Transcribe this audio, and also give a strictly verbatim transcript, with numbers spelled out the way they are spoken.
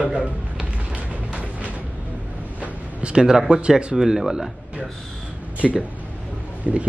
इसके अंदर आपको चेक्स भी मिलने वाला है। यस। ठीक है, ये देखिए।